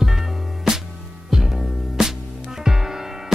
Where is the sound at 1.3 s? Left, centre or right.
Centre.